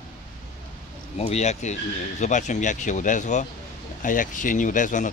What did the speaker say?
Mówi, zobaczymy, jak się odezwa, a jak się nie odezwa, no.